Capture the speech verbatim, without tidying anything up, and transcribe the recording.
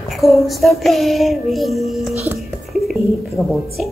Goes the berry. 그거 뭐지?